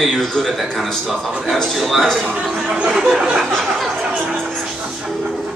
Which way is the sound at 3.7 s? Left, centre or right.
Centre.